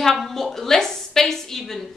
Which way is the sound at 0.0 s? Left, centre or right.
Centre.